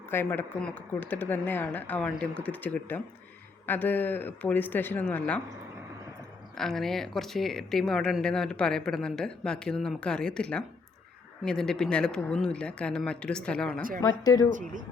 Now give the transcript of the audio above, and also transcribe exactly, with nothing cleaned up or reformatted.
കൈമടക്കും ഒക്കെ കൊടുത്തിട്ട് തന്നെയാണ് ആ വണ്ടി നമുക്ക് തിരിച്ച് കിട്ടുക. അത് പോലീസ് സ്റ്റേഷനൊന്നുമല്ല. അങ്ങനെ കുറച്ച് ടീം അവിടെ ഉണ്ടെന്ന് അവർ പറയപ്പെടുന്നുണ്ട്. ബാക്കിയൊന്നും നമുക്കറിയത്തില്ല. ഇനി അതിന്റെ പിന്നാലെ പോകുന്നില്ല, കാരണം മറ്റൊരു സ്ഥലമാണ്. മറ്റൊരു.